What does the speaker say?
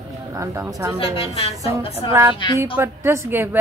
Lontong sambel sing radi pedes nggih.